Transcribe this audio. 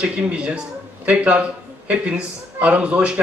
Çekinmeyeceğiz. Tekrar hepiniz aramıza hoş geldiniz.